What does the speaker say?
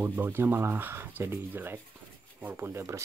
Baut-bautnya malah jadi jelek walaupun dia bersih.